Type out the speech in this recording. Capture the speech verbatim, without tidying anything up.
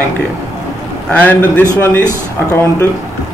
And this one is account.